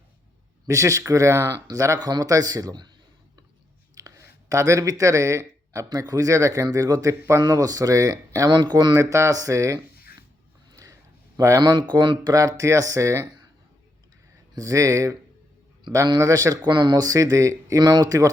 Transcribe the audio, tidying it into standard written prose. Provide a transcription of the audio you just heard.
বিশেষ করে যারা ক্ষমতায় ছিল তাদের ভিতরে আপনি খুঁজে দেখেন, দীর্ঘ 53 বছরে এমন কোন নেতা আছে বা এমন কোন প্রার্থী আছে যে বাংলাদেশের কোনো মসজিদে ইমামতি করতে।